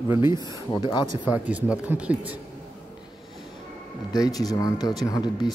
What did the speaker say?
Relief or the artifact is not complete. The date is around 1300 BC.